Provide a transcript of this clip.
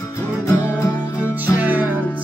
For another chance.